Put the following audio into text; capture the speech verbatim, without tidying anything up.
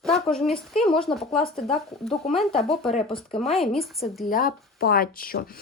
Також містки можна покласти документи або перепустки. Має місце для патчу.